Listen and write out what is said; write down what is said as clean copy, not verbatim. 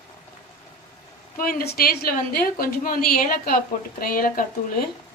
இப்போ இந்த ஸ்டேஜில் வந்து கொஞ்சமாக வந்து ஏலக்காய் போட்டுக்கிறேன், ஏலக்காய் தூள்.